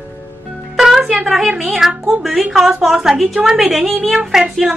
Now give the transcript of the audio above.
Terus yang terakhir nih, aku beli kaos polos lagi, cuman bedanya ini yang versi